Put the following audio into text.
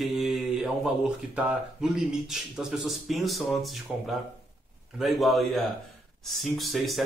É um valor que está no limite, então as pessoas pensam antes de comprar. Não é igual aí a 5, 6, 7